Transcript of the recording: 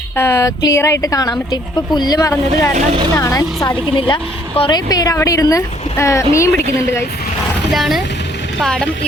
Clear ആയിട്ട് കാണാൻ പറ്റും. ഇപ്പോൾ പുല്ല് മറഞ്ഞത് കാരണം നമുക്ക് കാണാൻ സാധിക്കുന്നില്ല. കുറേ പേര് അവിടെ ഇരുന്ന് മീൻ പിടിക്കുന്നുണ്ട് ഗൈസ്. ഇതാണ് പാടം.